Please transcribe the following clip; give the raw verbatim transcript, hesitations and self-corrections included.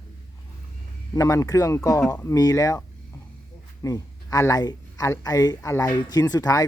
น้ำมันเครื่องก็มีแล้ว นี่อะไรอะไรอะไรชิ้นสุดท้าย